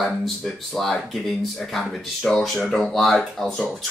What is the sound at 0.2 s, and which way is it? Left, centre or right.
Speech, centre.